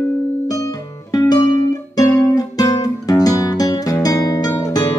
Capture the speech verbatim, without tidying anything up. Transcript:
(no speech)